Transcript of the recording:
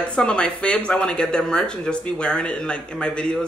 Some of my faves, I want to get their merch and just be wearing it in my videos.